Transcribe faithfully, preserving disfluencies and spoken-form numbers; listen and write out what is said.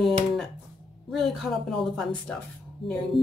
Been really caught up in all the fun stuff, nearing